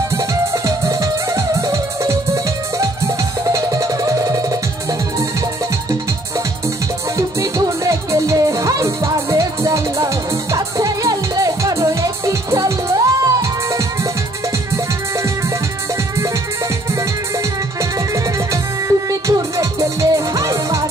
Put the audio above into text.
তুমি দূরে গেলে হাই পারে জ্বালা, কাছে এলে করো একই খেলা। তুমি দূরে গেলে হাই।